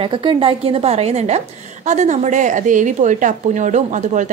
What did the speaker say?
വഴക്കൊക്കെ ഉണ്ടാക്കിയെന്ന് പറയുന്നുണ്ട്. അത് നമ്മുടെ ദേവി പോയിട്ട് അപ്പുവിനോടും അതുപോലെ